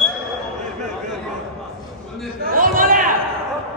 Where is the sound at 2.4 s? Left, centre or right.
Right.